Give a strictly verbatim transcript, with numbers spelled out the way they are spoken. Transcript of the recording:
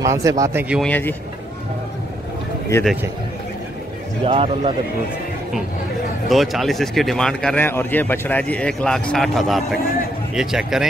मान से बातें की हुई हैं जी। ये देखें यार, अल्लाह। दो चालीस इसकी डिमांड कर रहे हैं और ये बछड़ा है जी एक लाख साठ हज़ार तक। ये चेक करें।